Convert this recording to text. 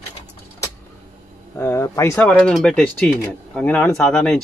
പൈസ പറയുന്നതിന് മുമ്പേ ടെസ്റ്റ് ചെയ്യും ഞാൻ. അങ്ങനെയാണ് സാധാരണ ഞാൻ.